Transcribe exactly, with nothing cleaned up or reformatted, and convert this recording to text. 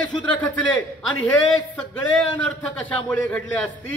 शूद्र खचले. आणि हे सगळे अनर्थ कशामुळे घडले असतील?